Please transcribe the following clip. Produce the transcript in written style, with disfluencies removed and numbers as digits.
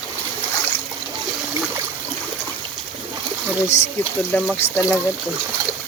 Rescue to the max talaga to.